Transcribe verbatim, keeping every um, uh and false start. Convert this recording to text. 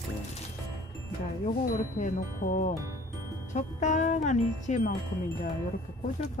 자, 요거 이렇게 놓고 적당한 위치만큼 이제 이렇게 꽂을.